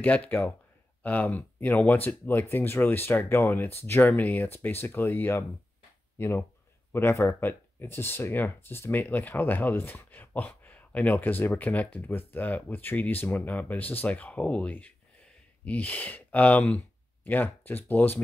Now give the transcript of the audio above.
Get-go. Once it, like, things really start going, it's Germany, it's basically, whatever. But it's just, yeah, it's just amazing. Like, how the hell did, well, I know, because they were connected with treaties and whatnot, but it's just like, holy, eesh. Yeah, just blows me.